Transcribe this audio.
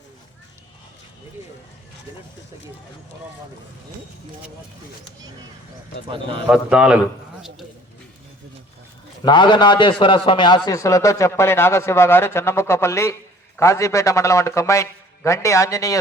14. Naganatheswara స్వామి ఆశీస్సులతో చెప్పలి నాగశివ గారు, చెన్నముక్కపల్లి, కాజీపేట మండలం అండ్ కంబైన్ గండి ఆంజనేయ.